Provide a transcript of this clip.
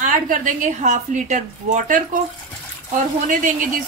Add कर देंगे half litre water को और होने देंगे जी।